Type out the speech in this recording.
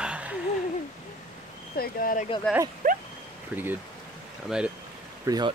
So glad I got that. Pretty good. I made it. Pretty hot.